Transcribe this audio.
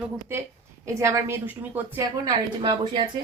ঘুরতে। এই যে আমার মেয়ে দুষ্টুমি করছে এখন, আর এই যে মা বসে আছে।